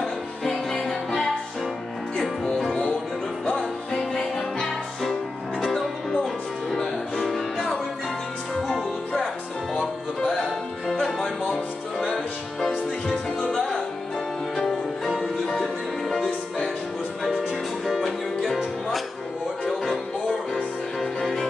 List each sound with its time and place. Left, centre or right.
0.0 s music: centre
2.5 s music: centre
3.9 s music: centre
9.8 s music: left
10.9 s music: centre
13.5 s music: centre
17.8 s music: centre
21.0 s music: centre